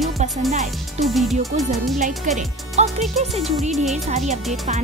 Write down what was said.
पसंद आए तो वीडियो को जरूर लाइक करें और क्रिकेट से जुड़ी ढेर सारी अपडेट पाने।